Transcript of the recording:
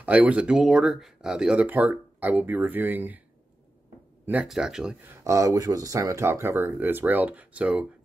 It was a dual order. The other part I will be reviewing next, actually, which was a CymaTop cover. It's railed, so